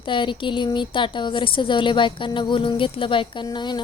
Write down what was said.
तयारी केली मी, ताटं वगैरे सजवले, बायकांना बोलून घेतलं. बायकांना आहे ना.